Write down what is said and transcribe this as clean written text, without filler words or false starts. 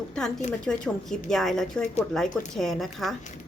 ทุกท่านที่มาช่วยชมคลิปยายแล้วช่วยกดไลค์กดแชร์นะคะ